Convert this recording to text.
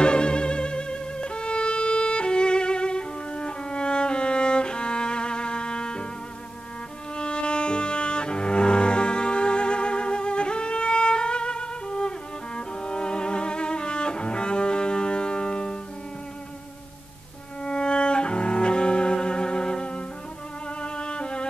(no speech)